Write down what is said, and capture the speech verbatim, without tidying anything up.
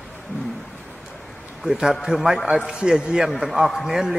គឺថាធ្វើម៉េចឲ្យព្យាយាមទាំងអស់គ្នា។